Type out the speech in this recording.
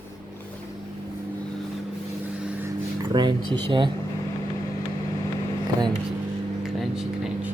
Kręci się. Kręci, kręci, kręci.